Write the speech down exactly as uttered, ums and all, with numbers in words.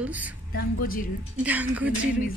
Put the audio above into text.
Dangojiru. Dangojiru.